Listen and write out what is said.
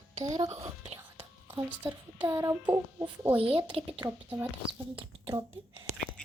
Футера. О, бляха, там Хамстер Футера був. О, є три пітропі. Давайте візьмемо три пітропі.